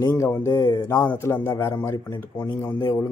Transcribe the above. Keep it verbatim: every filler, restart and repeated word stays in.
நீங்கள் வந்து நான் அந்த இடத்துல இருந்தால் வேறு மாதிரி பண்ணிட்டு போவோம், நீங்கள் வந்து ஒழுங்கா.